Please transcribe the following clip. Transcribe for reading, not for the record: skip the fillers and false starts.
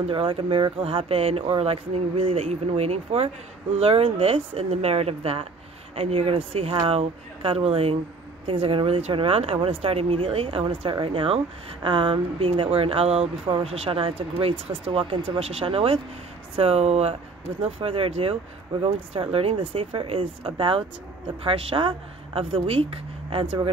Or like a miracle happen, or like something really that you've been waiting for. Learn this in the merit of that, and you're going to see how, God willing, things are going to really turn around. I want to start immediately. I want to start right now. Being that we're in Elul before Rosh Hashanah, it's a great zchus to walk into Rosh Hashanah with. So with no further ado, we're going to start learning. The Sefer is about the Parsha of the week, and so we're going